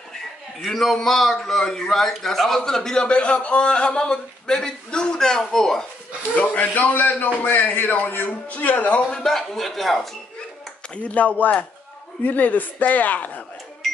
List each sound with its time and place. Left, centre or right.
0.6 s a man's voice: centre
6.3 s a man's voice: left
9.2 s speech: centre
11.0 s a man's voice: left